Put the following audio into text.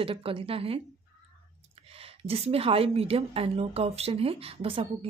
Setup कर लेना है, जिसमें high, medium and low का ऑप्शन है। बस आपको।